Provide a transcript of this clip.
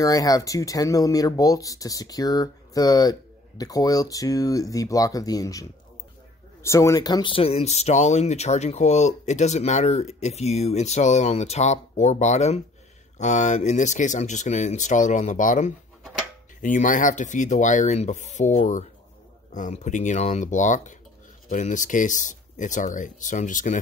Here I have two 10mm bolts to secure the coil to the block of the engine. So when it comes to installing the charging coil, it doesn't matter if you install it on the top or bottom. In this case, I'm just going to install it on the bottom. And you might have to feed the wire in before putting it on the block. But in this case, it's all right. So I'm just going to